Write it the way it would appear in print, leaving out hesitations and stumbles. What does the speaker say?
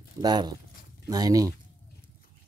Bentar. Nah, ini.